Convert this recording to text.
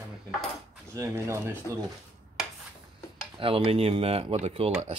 We can zoom in on this little aluminium, what they call it, a